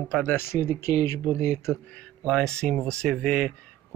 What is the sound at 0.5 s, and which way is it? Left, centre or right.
Speech, left.